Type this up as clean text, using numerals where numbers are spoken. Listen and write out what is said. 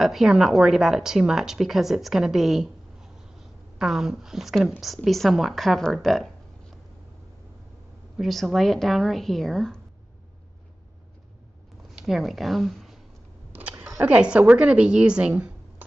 Up here, I'm not worried about it too much because it's going to be somewhat covered, but we're just going to lay it down right here. There we go. Okay, so we're going to be using